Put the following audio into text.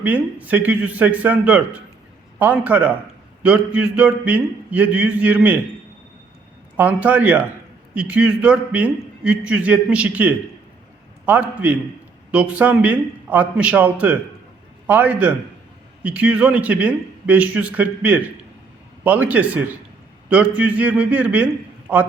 884, Ankara 404.720, Antalya 204.372, Artvin 90.066, Aydın 212.541, Balıkesir 421.060.